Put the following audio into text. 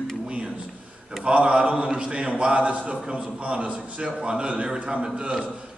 The winds. And Father, I don't understand why this stuff comes upon us, except for I know that every time it does,